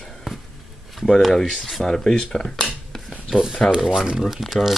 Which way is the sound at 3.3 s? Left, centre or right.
Centre.